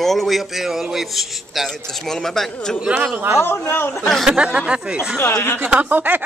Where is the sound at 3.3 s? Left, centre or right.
Left.